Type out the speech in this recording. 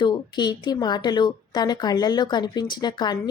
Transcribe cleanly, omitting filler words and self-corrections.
కీర్తి మాటలు, తన కళ్ళల్లో కనిపించిన కన్నీరు.